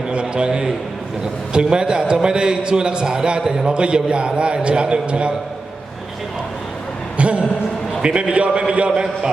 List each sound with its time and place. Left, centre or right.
0.1 s a man's voice: right
7.2 s a man's voice: right